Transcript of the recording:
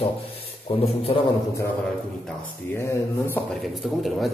Quando funzionavano, funzionavano alcuni tasti e non so perché questo computer.